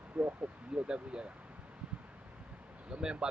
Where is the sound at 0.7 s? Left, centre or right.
Centre.